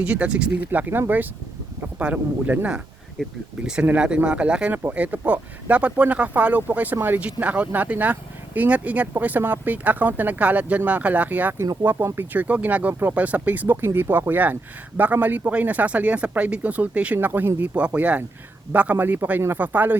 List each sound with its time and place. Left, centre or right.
0.0 s speech: centre
3.2 s speech: centre
3.8 s speech: centre
4.7 s speech: right